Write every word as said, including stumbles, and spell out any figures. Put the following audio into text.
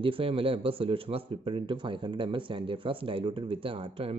Twenty five ml above solution was pipetted into five hundred ml standard flask diluted with water.